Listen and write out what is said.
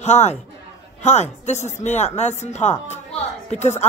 Hi, this is me at Mouson Park. Because